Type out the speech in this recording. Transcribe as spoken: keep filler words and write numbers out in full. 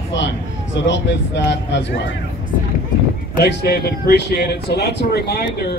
Fun. So don't miss that as well. Thanks, David. Appreciate it. So that's a reminder.